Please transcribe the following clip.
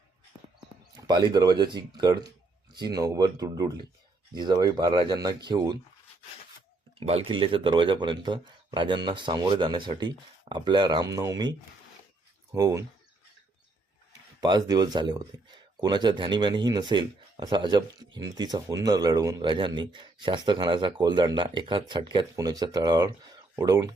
पाली दरवाजाची गडची नौबत दुडदुडली. जिजाबाई बालराजांना घेऊन बालेकिल्ल्याच्या दरवाजापर्यंत राजांना सामोरे जाण्यासाठी आपल्या रामनवमी होऊन 5 दिवस झाले होते. कोणाच्या ध्यानीमनीही नसेल असा अजब हिमतीचा हुन्नर लढवून राजांनी शास्तखानाचा कोलदांडा एका झटक्यात पुण्याच्या तळावर उडवून.